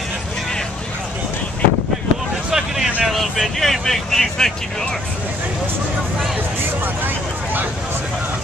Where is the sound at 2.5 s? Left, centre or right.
Centre.